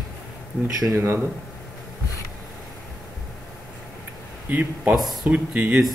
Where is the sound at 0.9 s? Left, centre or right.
Right.